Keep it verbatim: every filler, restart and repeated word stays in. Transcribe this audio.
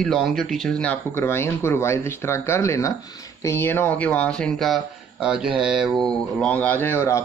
Long जो teachers ने आपको करवाई हैं उनको रिवाइज इस तरह कर लेना, कहीं ये ना हो कि वहाँ से इनका जो है वो लॉन्ग आ जाए और आप।